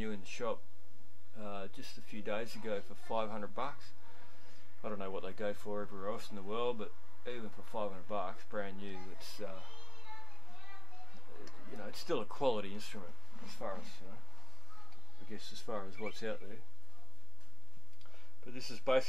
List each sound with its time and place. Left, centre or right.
0.0 s speech: centre
11.2 s speech: centre
13.8 s a sound: centre
15.2 s speech: centre
18.4 s speech: centre